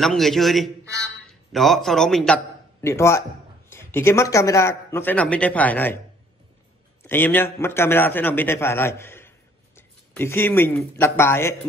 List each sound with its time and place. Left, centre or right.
0.0 s a man's voice: centre
7.0 s a man's voice: centre